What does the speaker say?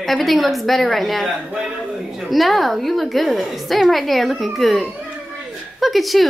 Everything looks better right now. No, you look good. Stand right there looking good. Look at you.